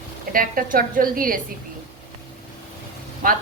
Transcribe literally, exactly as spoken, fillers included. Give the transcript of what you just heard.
এটা একটা চটজলদি রেসিপি।